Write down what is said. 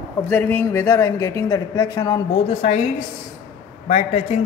Observing whether I am getting the deflection on both the sides by touching.